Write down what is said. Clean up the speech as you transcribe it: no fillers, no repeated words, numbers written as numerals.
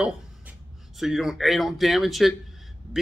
So you don't, A, don't damage it.